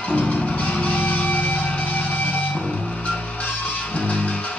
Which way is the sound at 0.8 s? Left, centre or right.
Left.